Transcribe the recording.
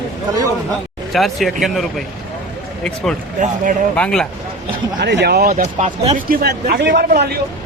491 रुपये एक्सपोर्ट बांगला. अरे जाओ, 10 5 की बात, अगली बार बढ़ा लियो.